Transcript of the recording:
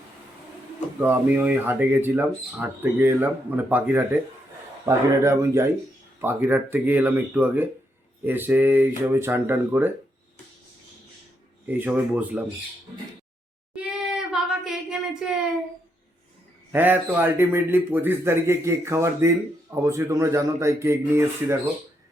তো আমি ওই হাটে গেছিলাম, হাট থেকে এলাম, মানে পাখিরহাটে। পাখিরহাটে আমি যাই, পাখিরহাট থেকে এলাম একটু আগে, এসে এইসবে চান টান করে এইসবে বসলাম। বাবা কেক এনেছে। হ্যাঁ, তো আলটিমেটলি 25 তারিখে কেক খাওয়ার দিন, অবশ্যই তোমরা জানো, তাই কেক নিয়ে এসেছি দেখো।